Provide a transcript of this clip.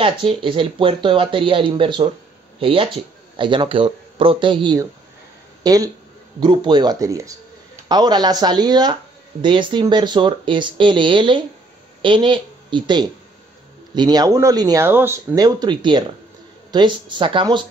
Es el puerto de batería del inversor GIH. Ahí ya no quedó protegido el grupo de baterías. Ahora la salida de este inversor es LL, N y T. Línea 1, línea 2, neutro y tierra. Entonces sacamos